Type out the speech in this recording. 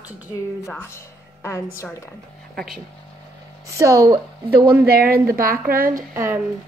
To do that and start again. Action. So the one there in the background,